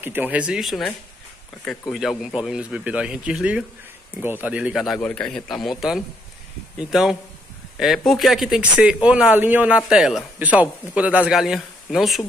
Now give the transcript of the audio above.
Aqui tem um registro, né? Qualquer coisa de algum problema nos bebedores a gente desliga. Igual tá desligado agora que a gente tá montando. Então, por que aqui tem que ser ou na linha ou na tela? Pessoal, por conta das galinhas não subir.